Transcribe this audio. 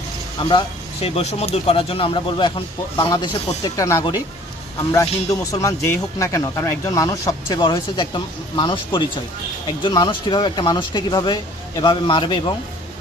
আমরা সেই বৈষম্য দূর করার জন্য আমরা বলবো এখন বাংলাদেশের প্রত্যেকটা নাগরিক, আমরা হিন্দু মুসলমান যেই হোক না কেন, কারণ একজন মানুষ সবচেয়ে বড় হয়েছে যে একদম মানুষ পরিচয়, একজন মানুষ কীভাবে একটা মানুষকে কীভাবে এভাবে মারবে এবং